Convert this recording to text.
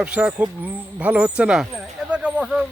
ব্যবসা খুব ভালো হচ্ছে না? এবারকার বছর।